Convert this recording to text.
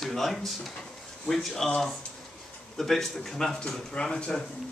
Two lines, which are the bits that come after the parameter.